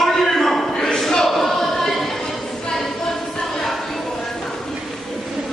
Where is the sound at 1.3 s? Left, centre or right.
Centre.